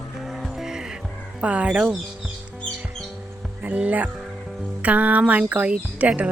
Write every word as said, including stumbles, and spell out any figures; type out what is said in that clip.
പാടവും നല്ല calm and ക്വൈറ്റായിട്ടുള്ള.